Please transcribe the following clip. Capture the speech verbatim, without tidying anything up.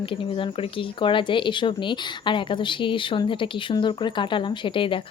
নিবেদন করে কী কী করা যায় এসব নিয়ে। আর একাদশী সন্ধ্যাটা কী সুন্দর করে কাটালাম সেটাই দেখা।